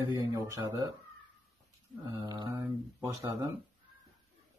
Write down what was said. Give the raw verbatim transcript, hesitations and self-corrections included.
Deganga o'xshadi. Boshladim.